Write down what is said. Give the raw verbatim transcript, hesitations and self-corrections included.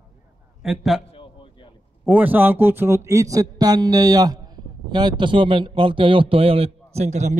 Että U S A on kutsunut itse tänne ja, ja että Suomen valtiojohto ei ole sen kanssa.